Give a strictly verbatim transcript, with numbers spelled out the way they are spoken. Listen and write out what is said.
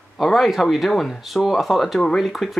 Alright, how are you doing? So I thought I'd do a really quick